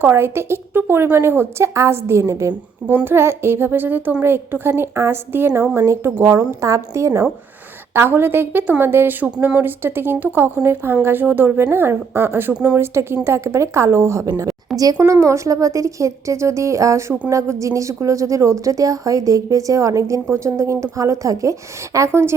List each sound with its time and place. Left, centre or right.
0.0 s a woman's voice: right
2.8 s speech: right
5.7 s a woman's voice: right
6.0 s a woman's voice: right
7.9 s speech: right
9.2 s a woman's voice: right
14.9 s a woman's voice: right
21.9 s a woman's voice: right